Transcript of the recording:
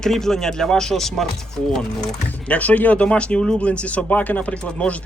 Кріплення для вашого смартфону. Якщо є домашні улюбленці, собаки, наприклад, можете.